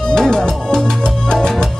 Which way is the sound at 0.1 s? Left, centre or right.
Left.